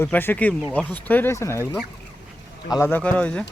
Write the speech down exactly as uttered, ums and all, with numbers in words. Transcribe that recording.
ওই পাশে কি অসুস্থ হয়ে রয়েছে না? এগুলো আলাদা করা হয়েছে।